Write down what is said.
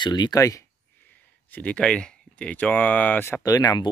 Xử lý cây này để cho sắp tới làm vụ.